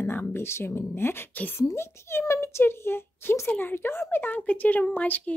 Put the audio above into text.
Yanan bir şömine. Kesinlikle girmem içeriye. Kimseler görmeden kaçarım başka.